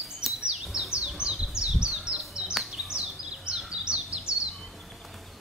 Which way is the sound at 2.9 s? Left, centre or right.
Centre.